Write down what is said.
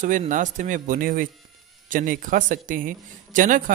सुबह नाश्ते में भुने हुए चने खा सकते हैं। चना।